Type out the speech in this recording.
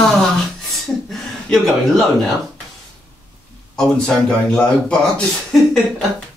You're going low now. I wouldn't say I'm going low, but...